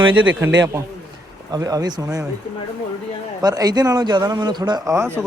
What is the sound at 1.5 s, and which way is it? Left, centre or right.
Speech, centre.